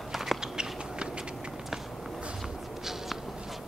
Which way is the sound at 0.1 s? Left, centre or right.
Centre.